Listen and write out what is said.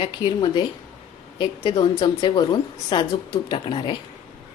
या खीरमध्ये 1 ते 2 चमचे वरून साजूक तूप टाकणार आहे.